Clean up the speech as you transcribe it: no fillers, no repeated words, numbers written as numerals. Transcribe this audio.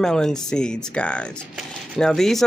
Watermelon seeds, guys. Now these